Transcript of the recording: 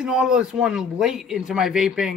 Nautilus One late into my vaping.